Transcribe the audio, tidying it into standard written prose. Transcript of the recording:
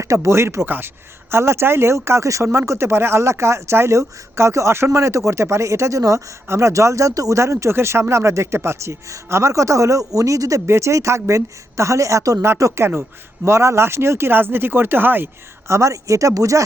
একটা বহির্প্রকাশ। আল্লাহ চাইলেও কাউকে সম্মান করতে পারে, আল্লাহ চাইলেও কাউকে অসম্মানিত করতে পারে। এটা যেন আমরা জলজান্ত উদাহরণ চোখের সামনে আমরা দেখতে পাচ্ছি। আমার কথা হলো, উনি যদি বেঁচেই থাকবেন তাহলে এত নাটক কেন? মরা লাশ নিয়েও কি রাজনীতি করতে হয়? আমার এটা বোঝা।